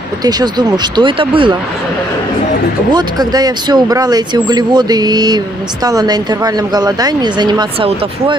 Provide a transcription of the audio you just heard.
Вот я сейчас думаю, что это было? Вот, когда я все убрала, эти углеводы, и стала на интервальном голодании заниматься аутофагией.